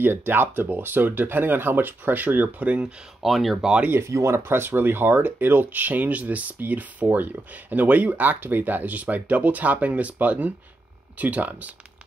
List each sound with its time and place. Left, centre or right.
0.0 s speech: right
3.2 s speech: centre
4.0 s speech: right